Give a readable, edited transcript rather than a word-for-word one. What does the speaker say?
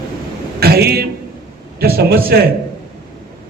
काही ज्या समस्या आहेत.